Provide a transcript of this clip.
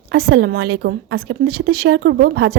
আসসালামু আলাইকুম। আজকে আপনাদের সাথে শেয়ার করব ভাজা।